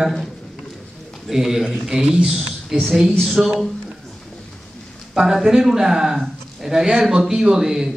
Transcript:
Que se hizo para tener una... En realidad el motivo de